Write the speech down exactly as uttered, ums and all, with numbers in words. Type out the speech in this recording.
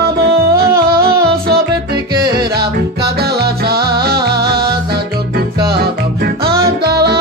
Amo sobete kera kadala.